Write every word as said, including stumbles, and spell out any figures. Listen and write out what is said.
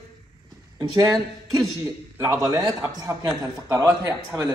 مشان كل شيء العضلات عم تسحب، كانت هالفقرات هي عم تسحبها.